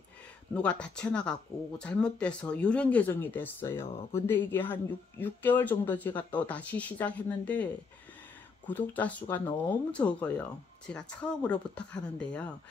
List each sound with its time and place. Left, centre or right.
0.6 s speech: centre